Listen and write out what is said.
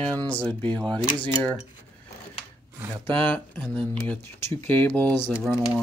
Hands, it'd be a lot easier. You got that, and then you got your two cables that run along.